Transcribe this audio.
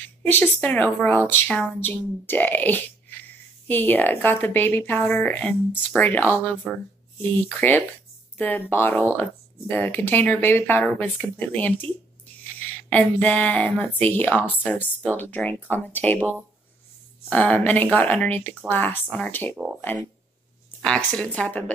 It's just been an overall challenging day. He got the baby powder and sprayed it all over the crib. The bottle of the container of baby powder was completely empty. And then, let's see, he also spilled a drink on the table, and it got underneath the glass on our table. And accidents happen, but